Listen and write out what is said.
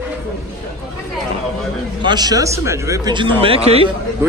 Qual a chance, médio? Veio pedindo um Mac aí?